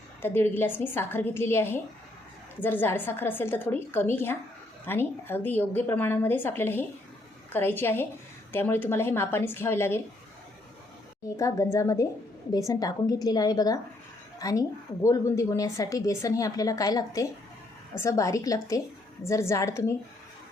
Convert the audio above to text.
तर 1.5 गिलास मी साखर घेतलेली आहे. जर जाड साखर असेल तर थोडी कमी घ्या आणि अगदी योग्य प्रमाणामध्येच आपल्याला हे करायची आहे, त्यामुळे तुम्हाला हे मापानेच घ्यावे लागेल. एका गंजामध्ये बेसन टाकून घेतलेलं आहे बघा. आणि गोल बुंदी होण्यासाठी बेसन हे आपल्याला काय लागते, असं बारीक लागते. जर जाड तुम्ही